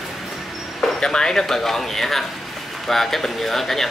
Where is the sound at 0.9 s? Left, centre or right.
Centre.